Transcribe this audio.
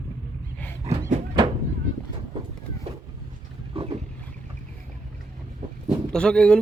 দর্শক, এগুলো।